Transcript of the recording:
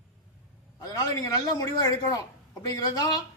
அதனால நீங்க நல்ல முடிவா எடுக்கணும் அப்படிங்கிறது தான்.